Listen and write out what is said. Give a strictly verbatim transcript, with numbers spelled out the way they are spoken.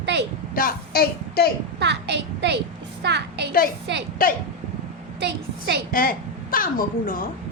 တိတ် တအိတ်တိတ် တအိတ်တိတ်စအိတ် တိတ် စိတ် တိတ် တိတ်စိတ် အဲတမဟုတ်ဘူးနော်။